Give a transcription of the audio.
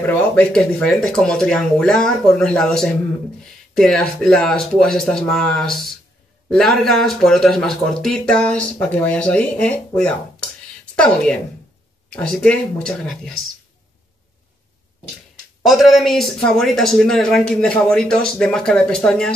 Probado, veis que es diferente, es como triangular, por unos lados tiene las púas estas más largas, por otras más cortitas, para que vayas ahí, ¿eh? Cuidado. Está muy bien. Así que muchas gracias. Otra de mis favoritas, subiendo en el ranking de favoritos de máscara de pestañas,